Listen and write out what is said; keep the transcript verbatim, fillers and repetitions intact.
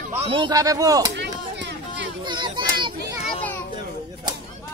Mung kha bebu.